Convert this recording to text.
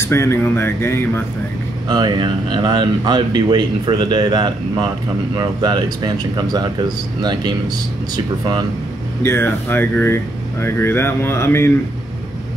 Expanding on that game, I think. Oh yeah, and I'd be waiting for the day that mod come, well, that expansion comes out, because that game is super fun. Yeah, I agree. I agree. That one, I mean,